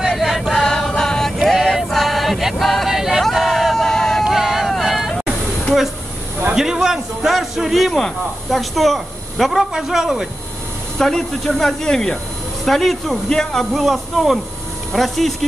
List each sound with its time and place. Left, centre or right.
0.0 s a sound: centre
1.4 s music: centre
4.2 s vehicle: centre
6.5 s a man's voice: centre
11.0 s speech: centre